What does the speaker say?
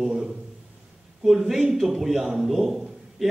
Col vento poiando.